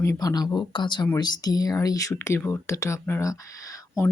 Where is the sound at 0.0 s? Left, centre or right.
Centre.